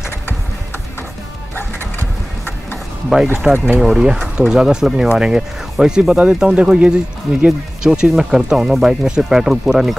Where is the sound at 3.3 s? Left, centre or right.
Centre.